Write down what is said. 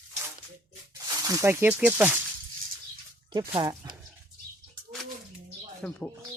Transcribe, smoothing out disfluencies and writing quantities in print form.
ไปเก็บ เก็บไป เก็บผ้า ชมพู่